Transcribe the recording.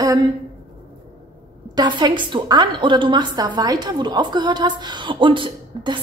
Da fängst du an oder du machst da weiter, wo du aufgehört hast. Und das